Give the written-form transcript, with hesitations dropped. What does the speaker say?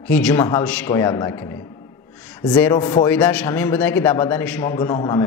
Ҳеҷ маҳал шикоят накунед, зеро фоидааш ҳамин буда, ки дар бадани шумо гуноҳ.